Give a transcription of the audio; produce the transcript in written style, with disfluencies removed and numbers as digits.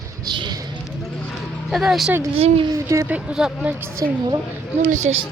Evet arkadaşlar, dediğim gibi videoyu pek uzatmak istemiyorum. Bunun için.